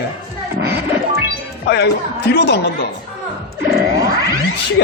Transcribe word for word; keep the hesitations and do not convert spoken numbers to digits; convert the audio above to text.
아, 야, 이거 뒤로도 안 간다.